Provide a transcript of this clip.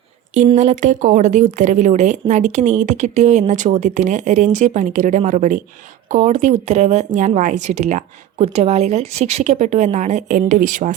ഇന്നലത്തെ കോടതി ഉത്തരവിലൂടെ നടിക്ക് നീതി കിട്ടിയോ എന്ന ചോദ്യത്തിന് രഞ്ജി പണിക്കരുടെ മറുപടി: കോടതി ഉത്തരവ് ഞാൻ വായിച്ചിട്ടില്ല. കുറ്റവാളികൾ ശിക്ഷിക്കപ്പെട്ടുവെന്നാണ് എന്റെ വിശ്വാസം.